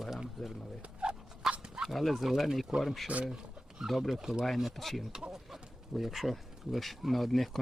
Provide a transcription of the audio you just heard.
Зернових. Але зелений корм ще добре впливає на печінку. Бо якщо лише на одних